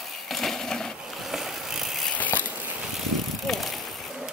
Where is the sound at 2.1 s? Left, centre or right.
Left.